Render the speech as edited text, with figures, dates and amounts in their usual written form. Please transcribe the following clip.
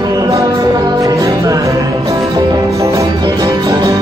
In mine.